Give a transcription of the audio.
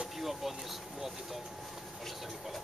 Piło, bo on jest młody, to może sobie polatać.